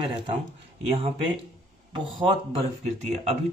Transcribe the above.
में रहता हूँ, यहाँ पे बहुत बर्फ गिरती है। अभी।